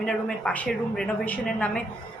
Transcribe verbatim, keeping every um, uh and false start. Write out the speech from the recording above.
রুমের পাশের রুম রেনোভেশনের নামে।